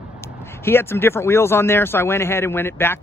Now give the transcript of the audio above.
He had some different wheels on there, so I went ahead and went it back.